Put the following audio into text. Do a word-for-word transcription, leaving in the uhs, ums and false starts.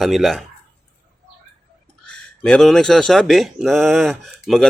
Kanila. Meron nagsasabi na maganda.